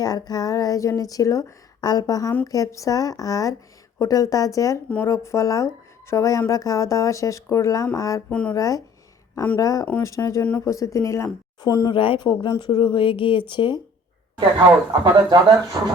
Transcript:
আর খাওয়ার আয়োজনে ছিল আলফাহাম খেপসা আর হোটেল তাজের মোরগ পোলাও। সবাই আমরা খাওয়া দাওয়া শেষ করলাম আর পুনরায় আমরা অনুষ্ঠানের জন্য প্রস্তুতি নিলাম। পুনরায় প্রোগ্রাম শুরু হয়ে গিয়েছে। হাউস আপনাদের যাদের।